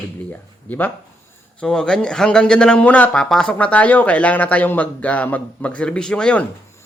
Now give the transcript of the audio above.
Biblia. Di ba? So, hanggang dyan na lang muna. Papasok na tayo. Kailangan na tayong magserbisyo ngayon.